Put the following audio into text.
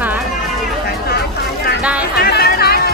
ได้ค่ะ